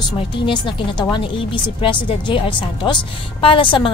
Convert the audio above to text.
Martinez na kinatawan ni ABC President J.R. Santos para sa mga